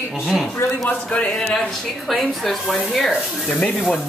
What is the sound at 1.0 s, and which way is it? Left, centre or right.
Speech, centre.